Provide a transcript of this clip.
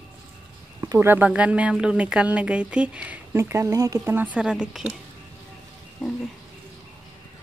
पूरा बागान में हम लोग निकालने गई थी, निकाले हैं कितना सारा, देखिए।